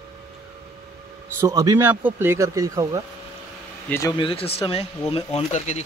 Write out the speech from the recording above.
सो अभी मैं आपको प्ले करके दिखाऊंगा। ये जो म्यूज़िक सिस्टम है वो मैं ऑन करके।